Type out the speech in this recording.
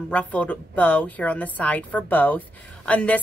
Ruffled bow here on the side for both. On this